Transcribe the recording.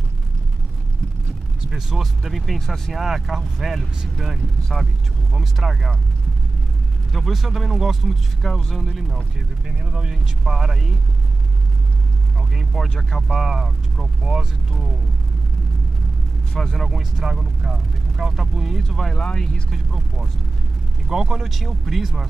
As pessoas devem pensar assim, ah, carro velho, que se dane, sabe? Tipo, vamos estragar. Então por isso eu também não gosto muito de ficar usando ele não, porque dependendo de onde a gente para aí, alguém pode acabar de propósito fazendo algum estrago no carro. Vê que o carro tá bonito, vai lá e risca de propósito. Igual quando eu tinha o Prisma.